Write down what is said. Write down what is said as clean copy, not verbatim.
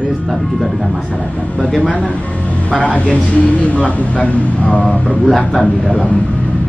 Tapi juga dengan masyarakat. Bagaimana para agensi ini melakukan pergulatan di dalam